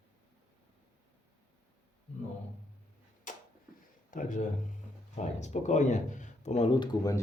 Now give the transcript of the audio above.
No. Także fajnie, spokojnie, pomalutku będzie.